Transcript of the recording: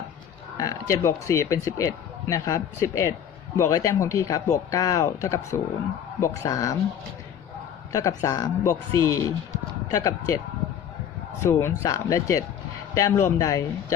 7บวก4เป็น11นะครับ11บวกด้วยแต้มคงที่ครับบวก9เท่ากับ0บวก3เท่ากับ3บวก4เท่ากับ7 0 3และ7แต้มรวมใดจะ